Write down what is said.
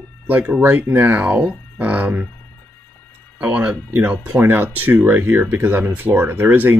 Like right now, I want to, point out two right here because I'm in Florida. There is a